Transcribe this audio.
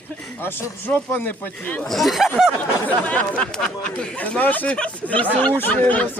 А щоб жопа не потіла. Це наші ЗСУшні.